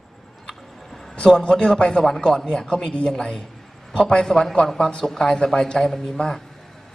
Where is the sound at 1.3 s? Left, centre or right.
Centre.